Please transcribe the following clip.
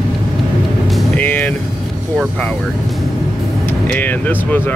And 4 power. And this was